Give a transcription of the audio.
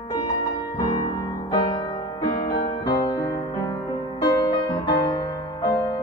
(no speech)